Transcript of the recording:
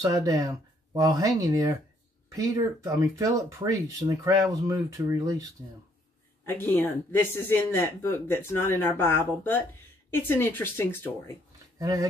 Upside down. While hanging there, Philip preached, and the crowd was moved to release them. Again, this is in that book that's not in our Bible, but it's an interesting story. And